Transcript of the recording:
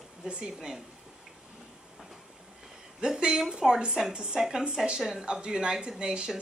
This evening. The theme for the 72nd session of the United Nations